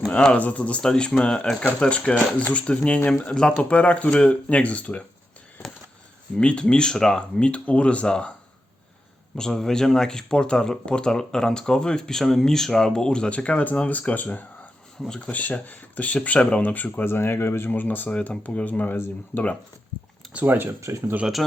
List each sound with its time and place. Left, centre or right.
0.1 s speech: centre
0.3 s speech: left
0.8 s speech: centre
6.3 s speech: left
9.3 s speech: centre; by 18.9 s left
18.9 s speech: left
20.4 s speech: right